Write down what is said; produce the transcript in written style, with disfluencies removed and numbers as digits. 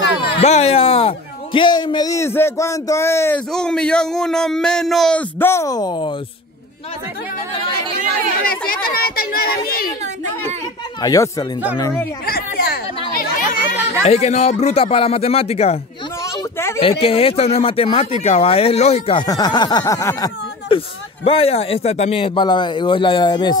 Vaya, ¿quién me dice cuánto es 1.000.000 1 menos 2? 999.000. A Jocelyn también. Gracias. Es que no es bruta para la matemática. No, usted es que esta no es matemática, va, es lógica. Vaya, esta también es para la de vez.